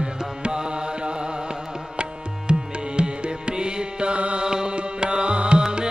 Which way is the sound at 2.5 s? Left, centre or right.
Right.